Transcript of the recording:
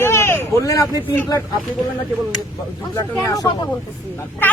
বললেন আপনি 3 প্লাট, আপনি বললেন না কে বললেন 2 প্লাটুন নিয়ে আসো। কথা বলতেছি।